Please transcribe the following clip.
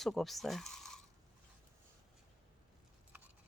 수가 없어요.